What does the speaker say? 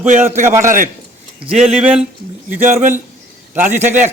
90,000 টাকা বাটা রেট, যে নেবেন নিতে পারবেন, রাজি থাকলে।